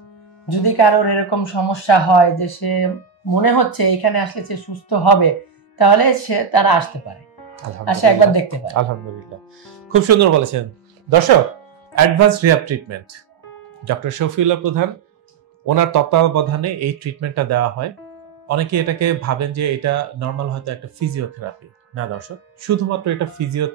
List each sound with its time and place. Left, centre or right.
0.5 s speech: left
9.8 s a man's voice: right
11.1 s speech: right
12.2 s a man's voice: right
22.6 s a man's voice: right